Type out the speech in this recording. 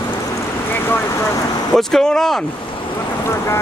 Can't go any further. What's going on? Looking for a guy.